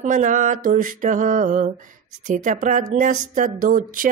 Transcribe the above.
तुष्टः स्थितप्रज्ञस्तदोच्यते।